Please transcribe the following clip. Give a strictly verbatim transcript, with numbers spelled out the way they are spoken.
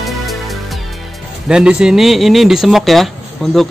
Dan di sini ini disemok ya untuk.